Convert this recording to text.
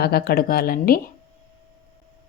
బాగా కడగాలండి.